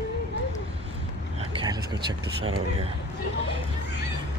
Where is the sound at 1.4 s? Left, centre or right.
Centre.